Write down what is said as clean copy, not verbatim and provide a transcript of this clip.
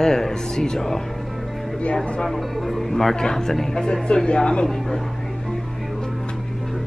There's Caesar. Yeah, so I'm a Marc Anthony. I said, so yeah, I'm a Libra.